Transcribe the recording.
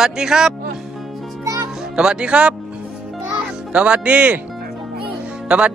วัสดีครับ สวัสดีครับ สวัสดี สวัส